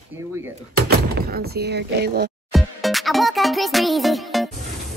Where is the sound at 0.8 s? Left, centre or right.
Right.